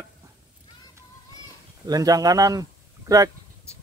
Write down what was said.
Lencang kanan, gerak.